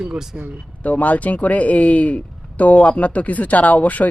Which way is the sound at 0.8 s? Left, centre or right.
Left.